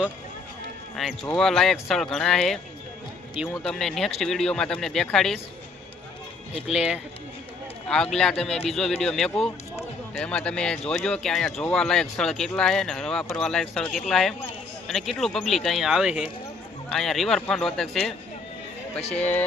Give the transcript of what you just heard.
અહીં જોવા લાયક સ્થળ ઘણા છે, એ હું તમને નેક્સ્ટ વિડીયોમાં તમને દેખાડીશ. એટલે આગલા તમે બીજો વિડીયો મેકું તો એમાં તમે જોજો કે અહીંયા જોવા લાયક સ્થળ કેટલા છે ને હરવા ફરવા લાયક સ્થળ કેટલા છે અને કેટલું પબ્લિક અહીંયા આવે છે. અહીંયા રિવરફ્રન્ટ હોતક છે. પછી.